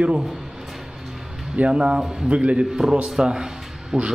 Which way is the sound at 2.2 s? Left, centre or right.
Right.